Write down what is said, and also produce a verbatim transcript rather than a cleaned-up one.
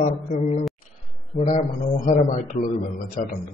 പാർക്കുകളിൽ ഇവിടെ മനോഹരമായിട്ടുള്ളൊരു വെള്ളച്ചാട്ടമുണ്ട്.